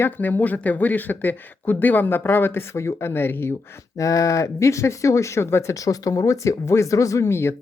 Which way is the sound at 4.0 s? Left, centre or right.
Left.